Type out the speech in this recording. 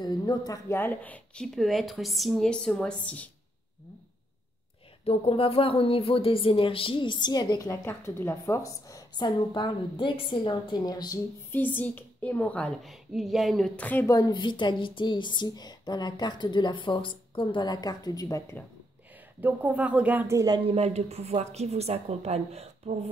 Notariale qui peut être signée ce mois-ci. Donc on va voir au niveau des énergies, ici avec la carte de la force, ça nous parle d'excellente énergie physique et morale. Il y a une très bonne vitalité ici dans la carte de la force comme dans la carte du bateleur. Donc on va regarder l'animal de pouvoir qui vous accompagne pour vous.